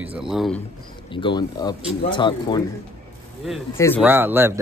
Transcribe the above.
He's alone and going up in the top corner. Yeah. His rod left.